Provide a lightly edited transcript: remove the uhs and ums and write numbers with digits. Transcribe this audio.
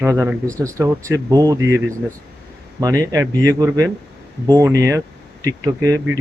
আপনারা জানেন বিজনেসটা হচ্ছে বউ দিয়ে বিজনেস, মানে বিয়ে করবেন, বউ নিয়ে টিকটকে ভিডিও।